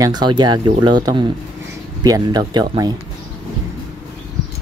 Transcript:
ยังเข้ายากอยู่เราต้อง เปลี่ยนดอกเจาะใหม่